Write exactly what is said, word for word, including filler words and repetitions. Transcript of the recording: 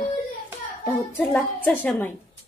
এটা হচ্ছে লাচ্চা সেমাই।